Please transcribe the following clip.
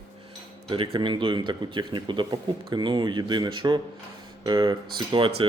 Рекомендуємо таку техніку до покупки. Ну, єдине, що ситуація.